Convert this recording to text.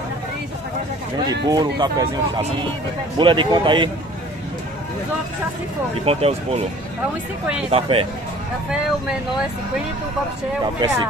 Vende bolo, cafezinho, chazinho. Bolo é de quanto aí? Os outros já se foram. De quanto é os bolos? Tá 1,50. O café? Café o menor é 50, o copo cheio é Café R$1.